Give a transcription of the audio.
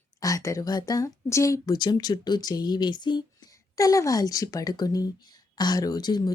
ఆ తరువాత జై భుజం చుట్టూ చేయి వేసి తల వాల్చి పడుకొని ఆ రోజు.